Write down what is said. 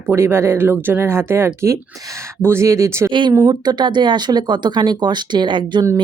পরিবারের লোকজনের হাতে আর কি বুঝিয়ে দিচ্ছে। এই মুহূর্তটা যে আসলে কতখানি কষ্টের একজন।